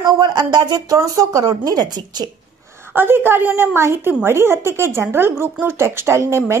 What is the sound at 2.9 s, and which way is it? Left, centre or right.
A woman's voice, right.